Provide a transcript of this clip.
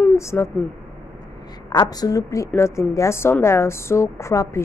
Nothing. Absolutely nothing. There are some that are so crappy.